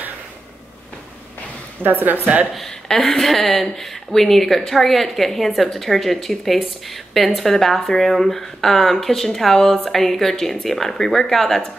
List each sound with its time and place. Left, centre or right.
1.8 s a woman's voice: right
2.5 s a woman's voice: centre